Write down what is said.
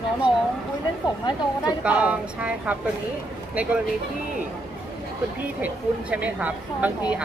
เนาะน้องอุ้ยเล่นสองหน้าจอก็ได้ ถูก หรือเปล่า ต้องใช่ครับตัวนี้ในกรณีที่คุณพี่เทรดหุ้นใช่ไหมครับ ใช่ บางที